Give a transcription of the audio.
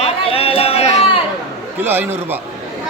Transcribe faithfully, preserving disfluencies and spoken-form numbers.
Kilo ஐநூறுரூபா.